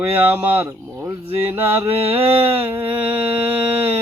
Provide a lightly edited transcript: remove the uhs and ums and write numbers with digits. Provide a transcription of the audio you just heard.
আমার মর্জিনা রে।